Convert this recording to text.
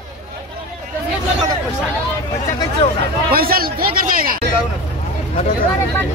पैसा कैसे होगा? पैसा लेकर जाएगा।